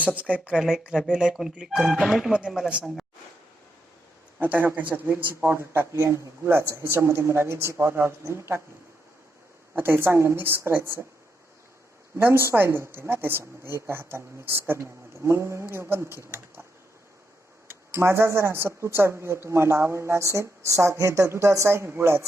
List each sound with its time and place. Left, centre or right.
0.0 s speech: right
0.5 s speech: centre
4.4 s speech: right
5.9 s speech: right
6.4 s speech: right
9.7 s a woman's voice: right
12.1 s speech: right
17.7 s speech: right